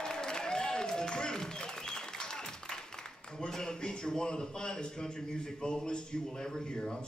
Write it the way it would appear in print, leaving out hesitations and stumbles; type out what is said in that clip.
And that is the truth. And we're going to feature one of the finest country music vocalists you will ever hear. I'm